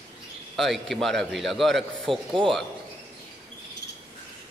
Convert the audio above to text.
Ai, que maravilha. Agora que focou, ó.